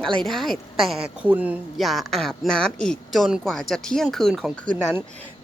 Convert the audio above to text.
อะไรได้ แต่คุณอย่าอาบน้ำอีกจนกว่าจะเที่ยงคืนของคืนนั้น